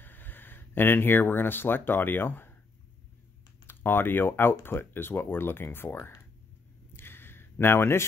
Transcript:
And in here, we're going to select audio. Audio output is what we're looking for. Now, initially,